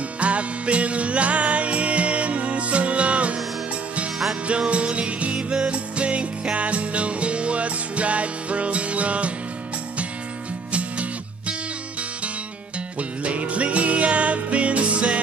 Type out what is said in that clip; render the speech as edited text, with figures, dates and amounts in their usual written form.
I've been lying so long, I don't even think I know what's right from wrong. Well, lately I've been sad.